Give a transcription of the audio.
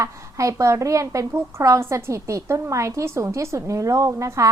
ไฮเปอเรียนเป็นผู้ครองสถิติต้นไม้ที่สูงที่สุดในโลกนะคะ